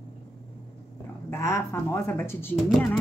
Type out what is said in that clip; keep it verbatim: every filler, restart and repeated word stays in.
Pronto, dá a famosa batidinha, né?